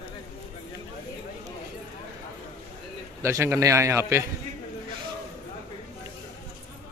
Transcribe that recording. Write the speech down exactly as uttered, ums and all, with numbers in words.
दर्शन करने आए यहाँ पे।